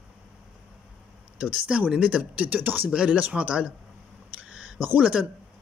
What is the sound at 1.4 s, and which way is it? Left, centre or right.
Speech, right.